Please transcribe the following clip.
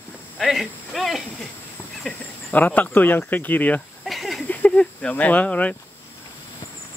Hey, hey. Ratak tu yang ke kiri ya. Ya, man. Wah, alright.